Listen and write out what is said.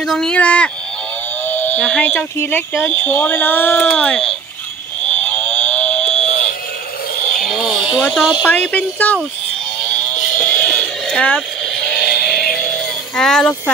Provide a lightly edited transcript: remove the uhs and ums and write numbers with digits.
ตรงนี้แหละ เดี๋ยวให้เจ้าทีเล็กเดินโชว์ไปเลย โอ้ตัวต่อไปเป็นเจ้า ครับ แอร์แฟ